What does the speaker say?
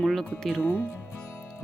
முள்ளை குத்திடுவோம்.